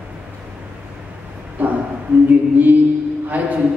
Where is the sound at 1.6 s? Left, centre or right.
Right.